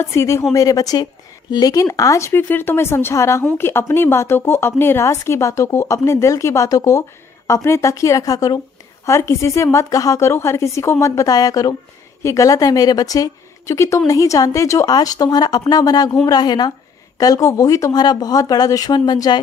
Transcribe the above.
सीधे हो मेरे बच्चे, लेकिन आज भी फिर तुम्हें समझा रहा हूँ कि अपनी बातों को, अपने राज की बातों को, अपने दिल की बातों को अपने तक ही रखा करो। हर किसी से मत कहा करो, हर किसी को मत बताया करो। ये गलत है मेरे बच्चे, क्योंकि तुम नहीं जानते जो आज तुम्हारा अपना बना घूम रहा है ना, कल को वही तुम्हारा बहुत बड़ा दुश्मन बन जाए।